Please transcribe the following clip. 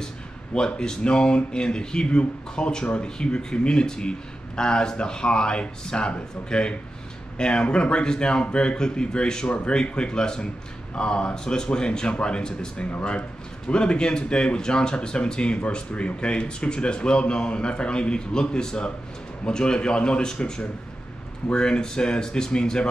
What is known in the Hebrew culture or the Hebrew community as the High Sabbath, okay? And we're going to break this down very quickly, very short, very quick lesson. So let's go ahead and jump right into this thing, all right? We're going to begin today with John chapter 17, verse 3, okay? Scripture that's well known. As a matter of fact, I don't even need to look this up. Majority of y'all know this scripture, wherein it says, this means